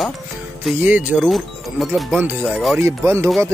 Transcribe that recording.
तो ये ज़रूर मतलब बंद हो जाएगा, और ये बंद होगा तो।